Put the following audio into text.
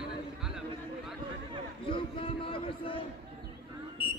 Super, Marcel.